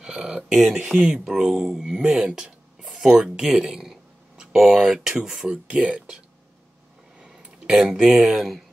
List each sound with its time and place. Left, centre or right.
0.0 s a sound: centre
0.7 s speech: centre
5.5 s speech: right
7.2 s speech: centre